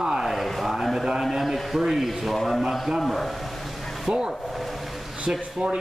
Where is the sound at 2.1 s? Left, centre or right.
Centre.